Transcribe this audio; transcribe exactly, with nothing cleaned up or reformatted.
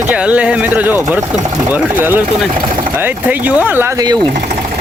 કે હલે હે મિત્રો, જો ભરતું ભરડ્યું હલતું ને હજ થઈ ગયું હો લાગે એવું.